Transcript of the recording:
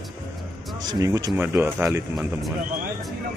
Seminggu cuma 2 kali teman-teman.